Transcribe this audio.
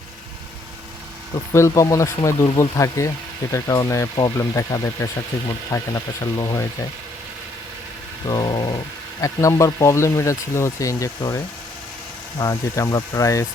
তো fuel pump অনেক সময় দুর্বল থাকে, যেটার কারণে প্রবলেম দেখা দেয়, প্রেশার ঠিক মতো থাকে না, প্রেশার লো হয়ে যায়। তো এক নাম্বার প্রবলেম এটা ছিল হচ্ছে ইনজেক্টরে, যেটা আমরা প্রায়।